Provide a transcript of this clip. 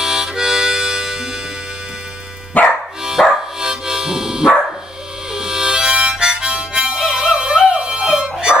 (no speech)